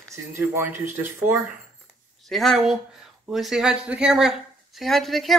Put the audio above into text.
Season 2, Volume 2, Disc 4. Say hi, Will. Will say hi to the camera. Say hi to the camera.